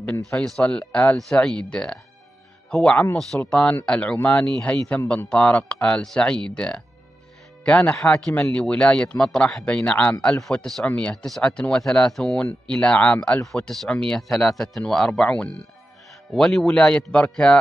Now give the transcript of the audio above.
بن فيصل آل سعيد، هو عم السلطان العماني هيثم بن طارق آل سعيد. كان حاكما لولاية مطرح بين عام 1939 إلى عام 1943، ولولاية بركة.